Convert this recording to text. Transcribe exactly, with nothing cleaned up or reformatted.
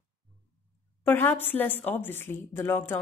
Perhaps less obviously, the lockdown